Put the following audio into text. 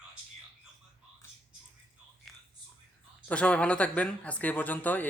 তো সবাই ভালো থাকবেন, আজকে এই পর্যন্ত।